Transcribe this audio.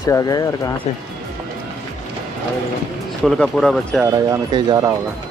आ गए यार, कहाँ से स्कूल का पूरा बच्चा आ रहा है, यहाँ में कहीं जा रहा होगा।